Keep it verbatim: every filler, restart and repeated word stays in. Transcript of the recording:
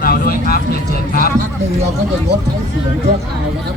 เราด้วยครับเรียนเชิญครับ พักหนึ่งเราก็จะงดใช้เสียงชั่วคราวนะครับ